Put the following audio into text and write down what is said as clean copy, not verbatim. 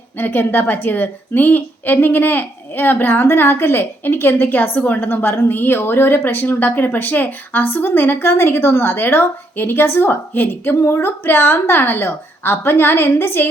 നിനക്ക് എന്താ പറ്റിയത്? നീ എന്നിങ്ങനെ ഭ്രാന്തനാക്കല്ലേ? എനിക്ക് എന്തൊക്കെ അസുഖം ഉണ്ടെന്നും പറഞ്ഞ് നീ ഓരോരോ പ്രശ്നങ്ങൾ ഉണ്ടാക്കണേ. പക്ഷേ അസുഖം നിനക്കാന്ന് എനിക്ക് തോന്നുന്നു. അതേടോ, എനിക്ക് അസുഖം, എനിക്ക് മുഴുവൻ ഭ്രാന്താണല്ലോ. അപ്പം ഞാൻ എന്ത് ചെയ്യും?